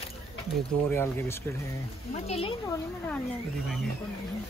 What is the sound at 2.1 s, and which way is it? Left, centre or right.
Speech, centre.